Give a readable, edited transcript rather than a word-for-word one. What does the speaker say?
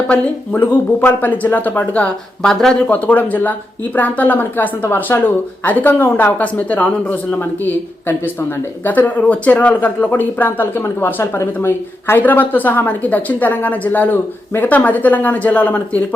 పల్లి, ములుగు, భూపాలపల్లి జిల్లాతో పాటుగా భద్రాద్రి కొత్తగూడెం జిల్లా ఈ ప్రాంతాల్లో మనకి కాస్తంత వర్షాలు అధికంగా ఉండే అవకాశం అయితే రానున్న రోజుల్లో మనకి కనిపిస్తుందండి. గత వచ్చే 24 గంటల్లో కూడా ఈ ప్రాంతాలకి మనకి వర్షాలు పరిమితమై హైదరాబాద్తో సహా మనకి దక్షిణ తెలంగాణ జిల్లాలు, మిగతా మధ్య తెలంగాణ జిల్లాలో మనకి తేలిక.